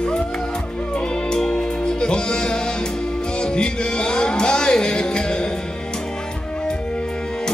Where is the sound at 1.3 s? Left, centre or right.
Centre.